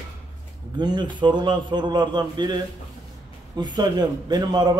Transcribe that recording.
Günlük sorulan sorulardan biri, ustacığım benim araba